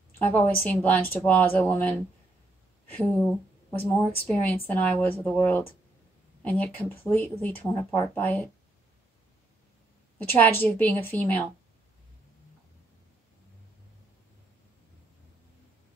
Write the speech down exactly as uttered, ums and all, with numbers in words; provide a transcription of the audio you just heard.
I've always seen Blanche Dubois as a woman who was more experienced than I was of the world, and yet completely torn apart by it. The tragedy of being a female.